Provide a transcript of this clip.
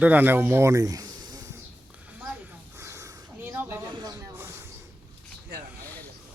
တက်တာနဲ့မောနေ။ နေတော့ဘာမှမလုပ်နိုင်ဘူး။